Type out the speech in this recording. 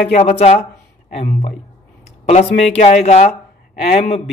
क्या बचा? My, plus में क्या आएगा? MB।